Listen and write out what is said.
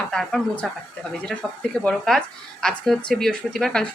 তারপর মোচা কাটতে হবে, যেটা সব থেকে বড় কাজ। আজকে হচ্ছে বৃহস্পতিবার, কাল।